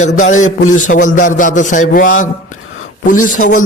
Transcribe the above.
Jagdale, police Havaldar Dadasaheb Wagh, police Havaldar.